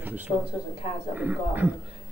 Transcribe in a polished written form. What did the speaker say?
Photos and cards that we've got. And